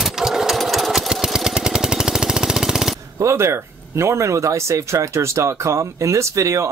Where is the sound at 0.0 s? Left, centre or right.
Centre.